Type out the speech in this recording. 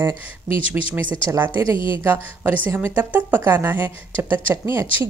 बीच बीच में इसे चलाते रहिएगा और इसे हमें तब तक पकाना है जब तक चटनी अच्छी।